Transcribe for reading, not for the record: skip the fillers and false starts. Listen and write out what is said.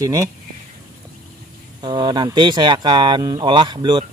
Sini nanti saya akan olah belut.